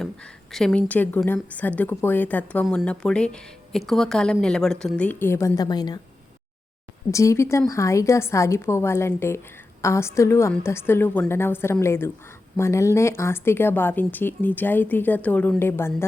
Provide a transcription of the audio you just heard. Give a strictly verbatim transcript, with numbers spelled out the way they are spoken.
క్షమించే గుణం, సర్దుకుపోయే తత్వం ఉన్నప్పుడే ఎక్కువ కాలం నిలబడుతుంది ఏ బంధమైనా. జీవితం హాయిగా సాగిపోవాలంటే ఆస్తులు, అంతస్తులు ఉండనవసరం లేదు. మనల్నే ఆస్తిగా భావించి నిజాయితీగా తోడుండే బంధాలు.